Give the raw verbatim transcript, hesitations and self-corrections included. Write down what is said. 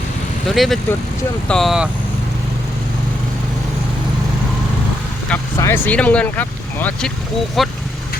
ตัวนี้เป็นจุดเชื่อมต่อ กับสายสีน้ำเงินครับ หมอชิดคูคต